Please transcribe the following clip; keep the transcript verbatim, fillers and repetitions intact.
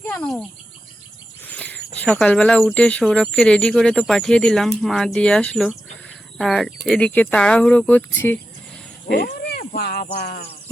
সকালবেলা উঠে সৌরভকে রেডি করে তো পাঠিয়ে দিলাম, মা দিয়ে আসলো। আর এদিকে তাড়াহুড়ো করছি। বাবা।